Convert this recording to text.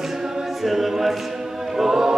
Silhouette.